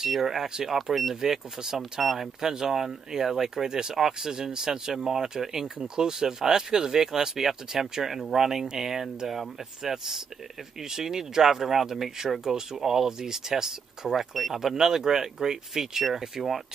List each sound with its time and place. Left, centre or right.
0.0 s speech: centre
3.9 s speech: centre
4.3 s speech: right
14.1 s speech: centre